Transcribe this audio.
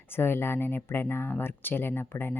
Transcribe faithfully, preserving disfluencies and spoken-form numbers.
So ఇలా నేను ఎప్పుడైనా వర్క్ చేయలేనప్పుడైనా.